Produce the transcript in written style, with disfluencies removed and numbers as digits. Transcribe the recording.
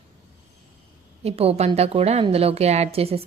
ఈ పోపు అంతా కూడా అందులోకి యాడ్ చేసేసుకుందాం.